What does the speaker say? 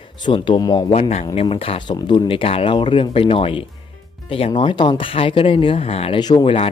ส่วนตัวมองว่าหนังเนี่ยมันขาดสมดุลในการเล่าเรื่องไปหน่อย แต่อย่างน้อยตอนท้ายก็ได้เนื้อหาและช่วงเวลา